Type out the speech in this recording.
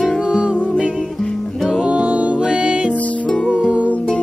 Through me and always fool me.